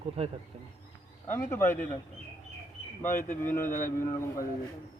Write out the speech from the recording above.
কোথায় থাকতেন? আমি তো বাড়িতেই থাকতাম, বাড়িতে বিভিন্ন জায়গায় বিভিন্ন রকম কাজে যেতাম।